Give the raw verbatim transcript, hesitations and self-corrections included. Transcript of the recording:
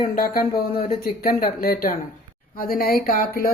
ഉണ്ടാക്കാൻ പോകുന്ന ഒരു ചിക്കൻ കട്ട്ലേറ്റാണ്. അതിനായി കാ കിലോ.